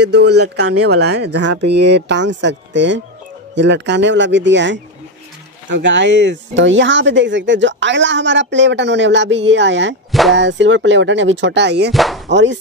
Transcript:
दो लटकाने वाला है जहाँ पे ये टांग सकते हैं, ये लटकाने वाला भी दिया है। तो गाइस तो यहाँ पे देख सकते हैं जो अगला हमारा प्ले बटन होने वाला अभी ये आया है silver play button, अभी छोटा है ये। और इस